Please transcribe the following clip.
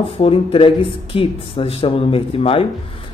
Foram entregues kits. Nós estamos no mês de maio.